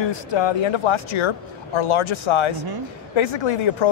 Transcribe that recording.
The end of last year, our largest size. Basically, the approach.